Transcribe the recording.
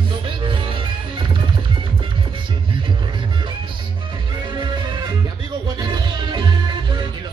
90. Sonido Caribbeans. Mi amigo Juanito.